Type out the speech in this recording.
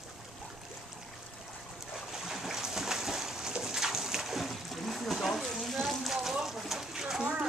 Have you seen a dog swim before? All over. Look at your arm.